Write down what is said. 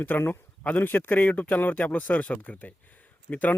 मित्रांनो, आधुनिक शेतकरी यूट्यूब चॅनलवरती आपलं सर शोध करत आहे मित्रांनो.